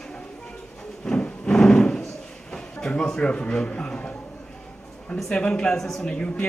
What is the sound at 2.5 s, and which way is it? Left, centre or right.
A man's voice, centre.